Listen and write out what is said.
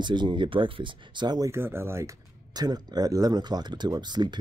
Says you can get breakfast. So I wake up at like 10, at 11 o'clock and I took my sleep.